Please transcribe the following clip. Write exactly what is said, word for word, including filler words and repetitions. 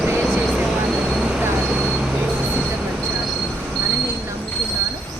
Prayer చేసేవాళ్ళు ఉంటారు, సిద్ధపరిచారు అని నేను నమ్ముతున్నాను.